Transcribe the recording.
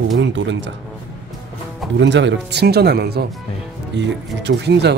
부분은 노른자. 노른자가 이렇게 침전하면서 네. 이쪽 흰자가.